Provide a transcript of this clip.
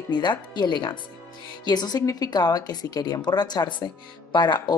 Dignidad y elegancia. Y eso significaba que si quería emborracharse para